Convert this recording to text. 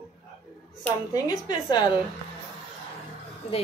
Something special.